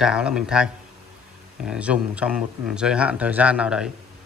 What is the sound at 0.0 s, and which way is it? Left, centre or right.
Speech, centre.